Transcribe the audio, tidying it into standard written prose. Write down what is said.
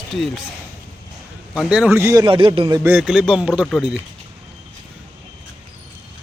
Steels വണ്ടി ഞാൻ ഉള്ളിലേക്ക് കയറില്ല, അടി തട്ടുന്നുണ്ട്. ബേക്കിൽ ബമ്പർ തൊട്ടു അടിയിൽ.